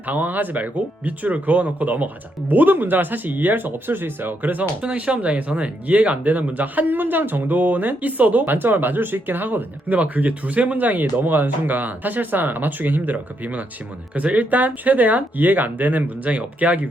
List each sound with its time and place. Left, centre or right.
0.0 s speech: right
4.8 s speech: right